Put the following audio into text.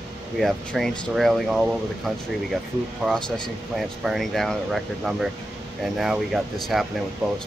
We have trains derailing all over the country. We got food processing plants burning down at record number. And now we got this happening with Boas.